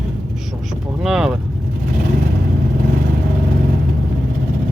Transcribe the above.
Що ж, погнали.